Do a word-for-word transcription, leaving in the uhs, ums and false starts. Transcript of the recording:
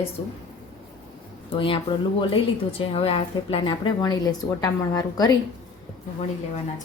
લેશું. તો અહીંયા આપણો લુવો લઈ લીધો છે. હવે આ થેપલાને આપણે વણી લેશું. ઓટામણવાળું કરી વણી લેવાના છે.